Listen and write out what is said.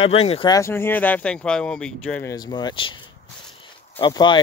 I bring the Craftsman here, that thing probably won't be driven as much. I'll probably